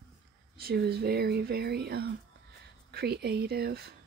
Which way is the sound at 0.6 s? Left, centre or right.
Right.